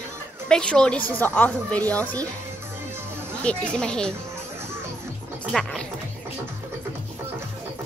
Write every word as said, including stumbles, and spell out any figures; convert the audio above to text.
Make sure this is an awesome video. See? It's in my hand. It's not.